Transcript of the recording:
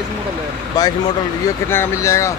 Model है। 22 model, ये कितने का मिल जाएगा?